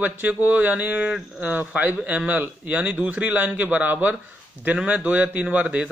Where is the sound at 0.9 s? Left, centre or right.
Centre.